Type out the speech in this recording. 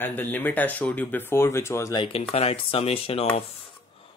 And the limit I showed you before, which was like infinite summation of